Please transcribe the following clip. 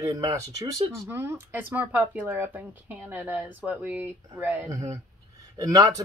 In Massachusetts. Mm-hmm. It's more popular up in Canada is what we read. Mm-hmm. And not to